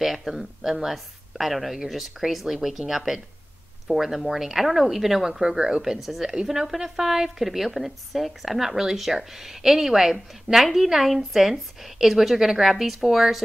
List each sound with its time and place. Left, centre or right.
0.0 s speech: centre
5.6 s speech: centre
5.9 s speech: centre